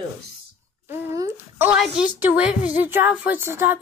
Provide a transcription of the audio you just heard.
Mm-hmm. Oh, I just do it with the drop for stop.